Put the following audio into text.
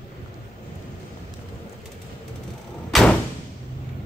(no speech)